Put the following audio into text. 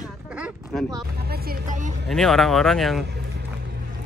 Apa ceritanya? Ini orang-orang yang